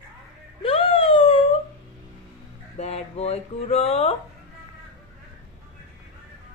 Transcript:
No! Bad boy Kuro.